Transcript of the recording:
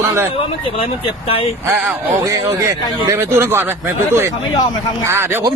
นั้นเลย ว่ามันเจ็บอะไรมันเจ็บใจ โอเคโอเคเดินไปตู้นั้นก่อนไปไปตู้เอง เขาไม่ยอมมาทำงาน เดี๋ยวผม